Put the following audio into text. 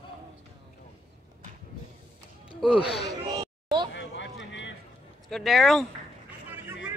Oof. Let's go, Daryl.